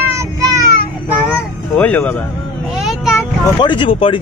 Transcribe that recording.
ଓଲୋ ବାବା, ପଡ଼ିଯିବୁ, ପଡ଼ି।